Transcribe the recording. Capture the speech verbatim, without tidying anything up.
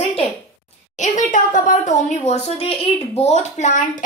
Isn't it? If we talk about omnivores, so they eat both plant.